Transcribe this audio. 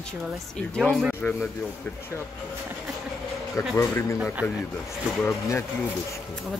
И Идем. Главное, уже надел перчатку, как во времена ковида, чтобы обнять Людочку. Вот.